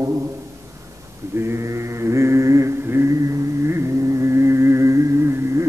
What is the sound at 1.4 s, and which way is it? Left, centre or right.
Chant, right.